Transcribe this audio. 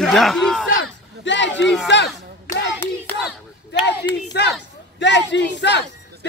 Deji sucks! Deji sucks! Deji sucks! Deji sucks! Deji sucks!